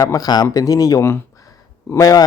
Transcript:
มะขามเป็นที่นิยม ไม่ว่า